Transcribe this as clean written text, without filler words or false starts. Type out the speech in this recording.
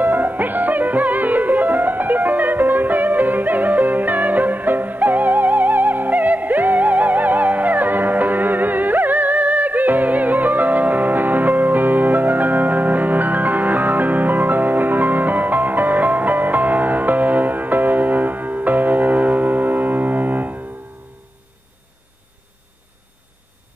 Tessék beljebb, tisztelt a néni, néni, menyasszony, és szép.